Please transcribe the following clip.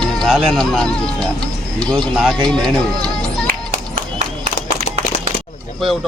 నేను రాలేనన్నా అని చెప్పా. ఈరోజు నాకై నేనే వచ్చాను. 31.